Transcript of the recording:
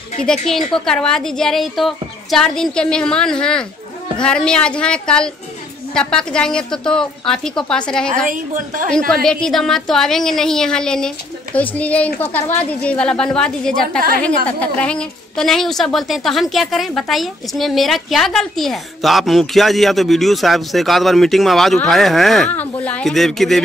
कि देखिए इनको करवा दीजिए। अरे ये तो 4 दिन के मेहमान हैं, घर में आज हैं कल टपक जाएंगे तो आप ही को पास रहेगा। इनको बेटी दामाद तो आवेंगे नहीं यहाँ लेने, तो इसलिए इनको करवा दीजिए, ये वाला बनवा दीजिए, जब तक रहेंगे तब तक रहेंगे। तो नहीं, वो सब बोलते हैं, तो हम क्या करें बताइए, इसमें मेरा क्या गलती है? तो आप मुखिया जी या तो बीडीओ साहब से एक आध बार मीटिंग में आवाज उठाए हैं हाँ, हम बुलाए कि देवकी देवी।